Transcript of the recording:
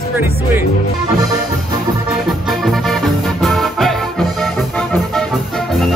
Pretty sweet.